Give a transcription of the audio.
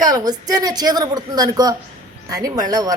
వస్తేనే చీదర పుడుతుంది అనుకో అని మళ్ళీ.